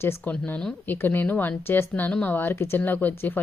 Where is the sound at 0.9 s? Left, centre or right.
Left.